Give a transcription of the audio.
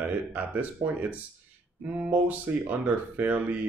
At this point, it's mostly under fairly